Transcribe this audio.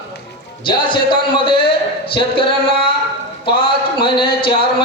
ज्या शेतांमध्ये शेतकऱ्यांना 5 महिने, 4 महिने.